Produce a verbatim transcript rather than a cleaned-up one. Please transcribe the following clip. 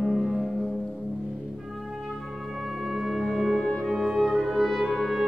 (no speech)